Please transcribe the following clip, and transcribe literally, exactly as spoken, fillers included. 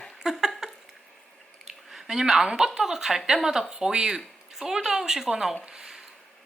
왜냐면 앙버터가 갈 때마다 거의 sold out이거나.